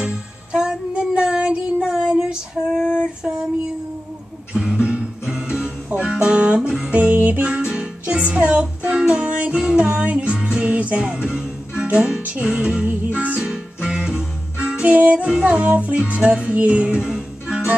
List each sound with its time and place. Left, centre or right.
0.0 s music: centre
1.8 s a sound: centre
2.7 s female singing: centre
4.6 s music: centre; by 7.4 s right
7.4 s music: right
12.8 s music: right
13.4 s music: centre
15.0 s music: right
15.2 s music: right
17.0 s music: centre